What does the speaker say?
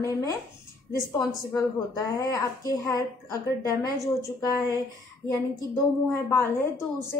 में रिस्पॉन्सिबल होता है। आपके हेयर अगर डैमेज हो चुका है, यानी कि दो मुँह बाल है, तो उसे